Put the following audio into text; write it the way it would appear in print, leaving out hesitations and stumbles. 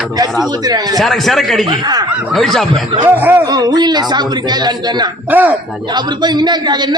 கட்டி ஊத்துறாங்க. சரக்கு சரக்கு அடிக்கு ஒயின் ஷாப்பு. உயில சாப்பிடு கேளான்னு சொன்னா அப்புறம் போய் என்ன?